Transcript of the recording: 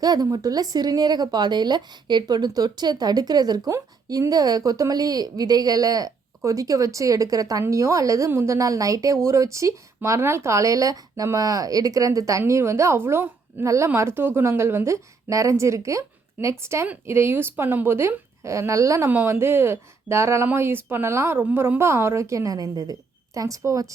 அது மட்டும் இல்லை, சிறுநீரக பாதையில் ஏற்படும் தொற்றை தடுக்கிறதற்கும் இந்த கொத்தமல்லி விதைகளை கொதிக்க வச்சு எடுக்கிற தண்ணியோ அல்லது முந்தின நாள் நைட்டே ஊற வச்சு மறுநாள் காலையில் நம்ம எடுக்கிற அந்த தண்ணீர் வந்து அவ்வளோ நல்ல மருத்துவ குணங்கள் வந்து நிறைஞ்சிருக்கு. நெக்ஸ்ட் டைம் இதை யூஸ் பண்ணும்போது நல்லா நம்ம வந்து தாராளமாக யூஸ் பண்ணலாம். ரொம்ப ரொம்ப ஆரோக்கியம் நிறைந்தது. Thanks for வாட்சிங்.